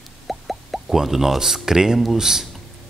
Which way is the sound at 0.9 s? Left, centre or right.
Centre.